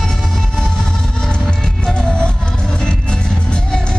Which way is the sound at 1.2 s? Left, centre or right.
Centre.